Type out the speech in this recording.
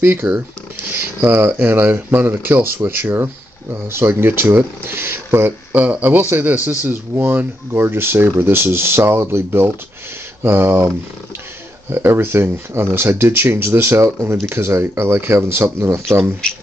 Speaker, and I mounted a kill switch here so I can get to it. But I will say this, this is one gorgeous saber. This is solidly built. Everything on this. I did change this out only because I like having something in a thumb.